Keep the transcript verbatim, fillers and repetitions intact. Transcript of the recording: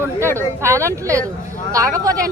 ఉంటాడు, కాదంటలేదు. కాకపోతే.